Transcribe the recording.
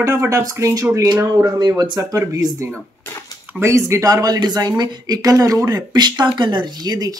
फटाफट आप स्क्रीनशॉट लेना और हमें व्हाट्सएप पर भेज देना। भाई इस गिटार वाले डिजाइन में एक कलर और है, पिस्ता कलर, ये देखिए।